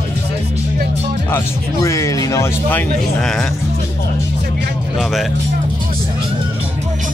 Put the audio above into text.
That's really nice painting, that. Love it.